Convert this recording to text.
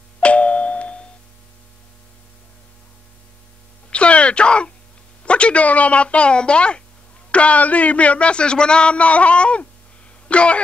Say, chum, what you doing on my phone, boy? Trying to leave me a message when I'm not home? Go ahead.